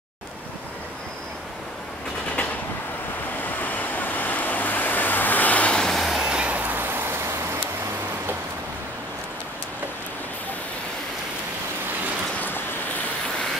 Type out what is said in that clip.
(no speech)